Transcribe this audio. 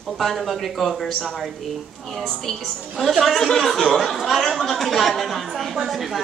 Kung paano mag-recover sa heartache. Yes, thank you so much. Parang mga kilala namin.